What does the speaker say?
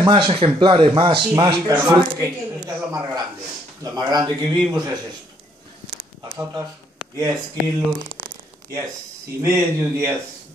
Más ejemplares, más, más. Sí, pero más pequeños. Esta es la más grande. La más grande que vimos es esta. Las otras 10 kilos, 10 y medio, 10.